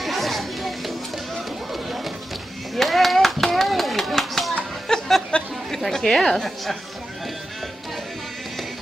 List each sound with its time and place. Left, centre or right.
0.0 s music: centre
1.7 s run: centre
2.7 s clapping: centre
4.8 s a sound: centre
5.3 s a sound: left
5.9 s a woman's voice: centre